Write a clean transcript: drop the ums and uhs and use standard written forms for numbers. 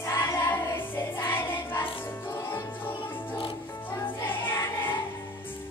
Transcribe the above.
Allerhöchste Zeit, etwas zu tun, tun, tun. Unsere Erde.